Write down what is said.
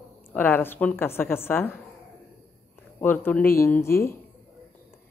ஒரு அரை ஸ்பூன் கசகசா, ஒரு துண்டு இஞ்சி.